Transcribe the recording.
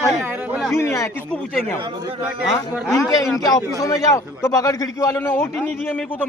क्यों नहीं आया? किसको पूछेंगे हम? हाँ? इनके इनके ऑफिसों में जाओ तो बगैर खिड़की वालों ने वोट ही नहीं दिए मेरे को तो।